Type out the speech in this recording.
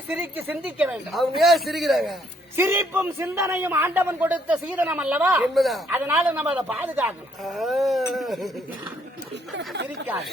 சிரிக்க சிந்திக்க வேண்டும். அவங்க ஏன் சிரிக்கிறாங்க? சிரிப்பும் சிந்தனையும் ஆண்டவன் கொடுத்த சீதனம் அல்லவா? உண்மைதான். அதனால நம்ம அதை பாதுகாக்கணும். சிரிக்காது.